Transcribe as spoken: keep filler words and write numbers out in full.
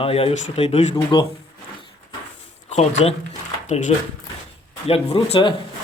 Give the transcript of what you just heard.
A ja już tutaj dość długo chodzę, także jak wrócę,